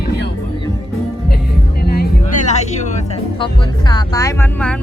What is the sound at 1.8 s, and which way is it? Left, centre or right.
Music, left.